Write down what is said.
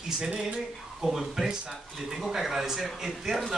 Y CNN como empresa le tengo que agradecer eternamente.